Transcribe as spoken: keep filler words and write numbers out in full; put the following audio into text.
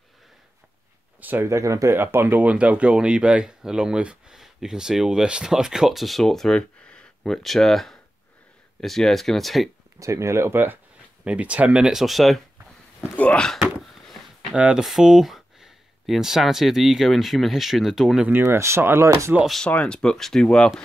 So they're gonna be a bundle and they'll go on eBay along with, you can see all this that I've got to sort through, which uh, is, yeah, it's gonna take, take me a little bit, maybe ten minutes or so. Uh, The Fall, The Insanity of the Ego in Human History and the Dawn of a New Era. So I like, a lot of science books do well.